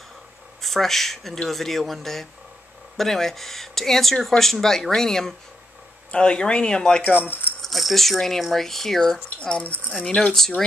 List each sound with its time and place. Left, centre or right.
0.6 s speech: centre
7.2 s speech: left
7.6 s speech: centre
9.4 s speech: left